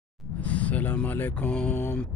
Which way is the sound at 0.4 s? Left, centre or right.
Centre.